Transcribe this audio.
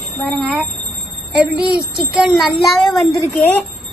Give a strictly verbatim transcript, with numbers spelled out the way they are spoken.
பாருங்க எப்படி சிக்கன் நல்லாவே வந்திருக்கு.